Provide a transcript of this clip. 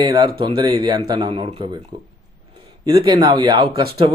ಏನಾದ್ರು ತೊಂದರೆ ಇದೆಯಾ ಅಂತ ನಾವು ನೋಡ್ಕೋಬೇಕು. ಇದಕ್ಕೆ ನಾವು ಯಾವ ಕಷ್ಟವೂ.